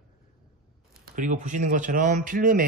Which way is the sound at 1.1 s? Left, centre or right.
Right.